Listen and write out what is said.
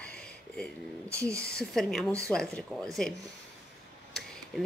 Ci soffermiamo su altre cose.